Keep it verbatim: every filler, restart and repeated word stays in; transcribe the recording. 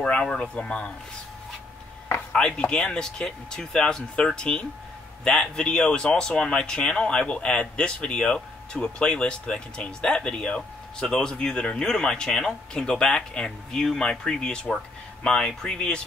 Hour of Le Mans. I began this kit in two thousand thirteen. That video is also on my channel. I will add this video to a playlist that contains that video, so those of you that are new to my channel can go back and view my previous work. My previous